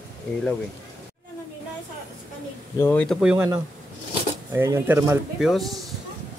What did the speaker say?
Ilaw eh. So ito po yung ano. Ayan yung thermal fuse.